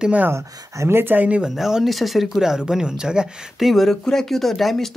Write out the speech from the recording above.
हामीलाई चाहिने भन्दा अन्नेसेसरी कुराहरू पनि हुन्छ क्या। त्यही भएर कुरा के हो त, डाइमेन्सनल।